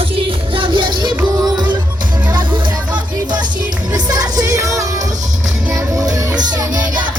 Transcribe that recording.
Tam wielki ból. Na górę wątpliwości wystarczy już. Na góry już się nie.